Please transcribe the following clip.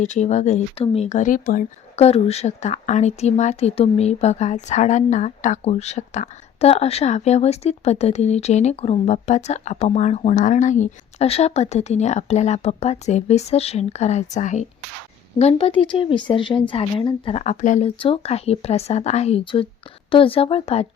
वगैरे तुम्ही घरी पण करू शकता आणि ती माती तुम्ही बघा झाडांना टाकू शकता. तर अशा व्यवस्थित पद्धतीने जेणेकरून बाप्पाचा अपमान होणार नाही अशा पद्धतीने आपल्याला बाप्पाचे विसर्जन करायचं आहे. गणपतीचे विसर्जन झाल्यानंतर आपल्याला जो काही प्रसाद आहे तो जवळपास.